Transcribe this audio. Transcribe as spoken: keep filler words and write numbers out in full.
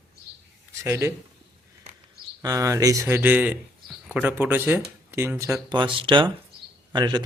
সাইডে। আর এই সাইডে কটা পোর্ট আছে? তিন, চার, পাঁচটা। আর এটা।